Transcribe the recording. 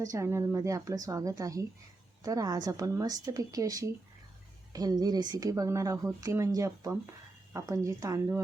चॅनलमध्ये आपलं स्वागत आहे. तर आज आपण मस्तपैकी अशी हेल्दी रेसिपी बघणार आहोत, ती म्हणजे अप्पम. आपण जे तांदूळ.